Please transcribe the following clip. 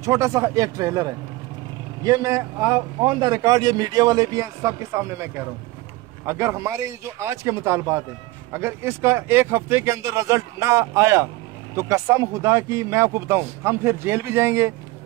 छोटा सा एक ट्रेलर है ये, मैं on the record, ये मीडिया वाले भी हैं, सबके सामने मैं कह रहा हूँ, अगर हमारे जो आज के मुतालबात हैं, अगर इसका एक हफ्ते के अंदर रिजल्ट ना आया तो कसम खुदा की मैं आपको बताऊं, हम फिर जेल भी जाएंगे।